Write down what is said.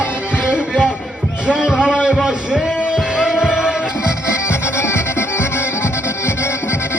Gülüm yar, can havayı başı.